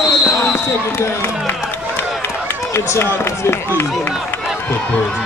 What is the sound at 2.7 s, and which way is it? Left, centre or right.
Speech, left.